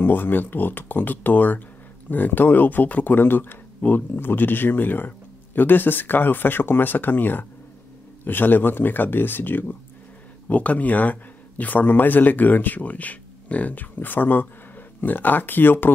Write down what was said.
Movimento do outro condutor, né? Então eu vou procurando, vou dirigir melhor. Eu desço esse carro, eu fecho, eu começo a caminhar. Eu já levanto minha cabeça e digo, vou caminhar de forma mais elegante hoje, né? De forma, né, a que eu